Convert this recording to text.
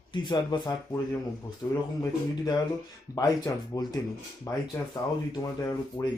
T shirt বা shirt পরে যেরকম অভ্যস্ত, ওইরকম তুমি যদি দেখা গেলো বাই চান্স, বলতে নেই, বাই চান্স তাও যদি তোমার দেখা গেলো পড়ে।